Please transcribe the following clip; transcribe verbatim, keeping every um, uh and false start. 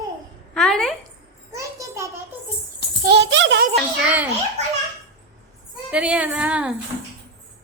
ஆடு. தெரியாதா?